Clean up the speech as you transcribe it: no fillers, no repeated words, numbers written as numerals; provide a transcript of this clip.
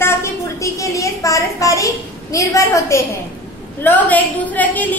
की पूर्ति के लिए पारस्परिक निर्भर होते हैं। लोग एक दूसरे के लिए।